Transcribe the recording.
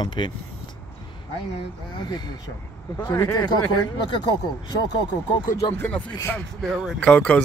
Jumping. I ain't taking the show. So we take Coco in. Look at Coco. Show Coco. Coco jumped in a few times today already. Coco's.